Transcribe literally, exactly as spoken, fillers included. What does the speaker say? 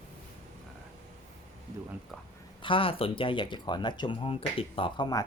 ดูกันก่อน ถ้าสนใจอยากจะขอนัดชมห้องก็ติดต่อเข้ามา